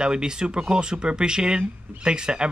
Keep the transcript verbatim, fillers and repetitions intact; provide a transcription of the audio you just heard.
That would be super cool, super appreciated. Thanks to everyone.